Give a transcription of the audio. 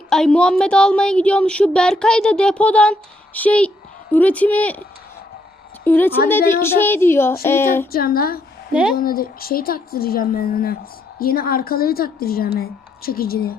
Ay, Muhammed almaya gidiyorum. Şu Berkay da depodan şey üretimde Abi ben orada şey diyor. Şey takacağım da. Ne? Ona da şey taktıracağım ben ona. Yeni arkalığı taktıracağım ben. Çekicini.